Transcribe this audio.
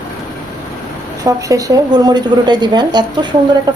সব শেষে গোলমরিচ গুঁড়োটাই দিবেন, এত সুন্দর একটা।